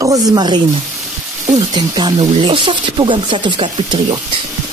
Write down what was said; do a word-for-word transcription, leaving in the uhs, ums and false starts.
רוזמרין. הוא נותן טעם מעולה. הוספתי פה גם קצת אבקת פטריות.